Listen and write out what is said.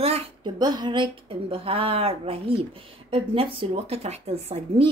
راح تبهرك انبهار رهيب، بنفس الوقت راح تنصدمين.